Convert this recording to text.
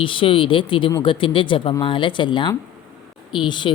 ഈശോയുടെ തിരുമുഖത്തിന്റെ ജപമാല ചെല്ലാം. ഈശോ.